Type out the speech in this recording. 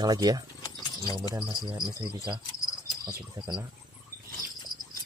Lagi ya. Mudah-mudahan masih bisa kena.